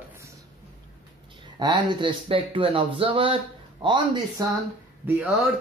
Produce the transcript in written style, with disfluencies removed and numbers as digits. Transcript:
And with respect to an observer on the sun, the Earth